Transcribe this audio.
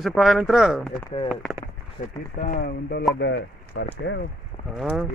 ¿Se paga la entrada? Se quita $1 de parqueo. Ah.